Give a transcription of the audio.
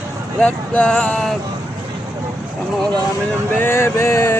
Lap lap. Sama kami ng bebe.